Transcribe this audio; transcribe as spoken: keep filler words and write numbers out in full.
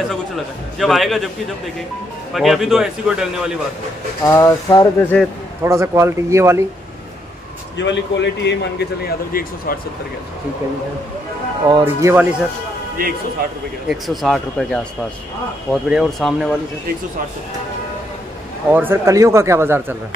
ऐसा कुछ लगा है। जब आएगा जबकि जब देखेंगे, बाकी अभी तो ऐसी कोई डरने वाली बात नहीं। आ, सर जैसे थोड़ा सा क्वालिटी ये वाली, ये वाली क्वालिटी यही मान के चलें यादव जी एक सौ साठ सत्तर के आसपास। ठीक है जी सर। और ये वाली सर? ये एक सौ साठ रुपये के एक सौ साठ रुपये के आसपास। बहुत बढ़िया। और सामने वाली सर? एक सौ साठ सत्तर। और सर कलियों का क्या बाज़ार चल रहा है?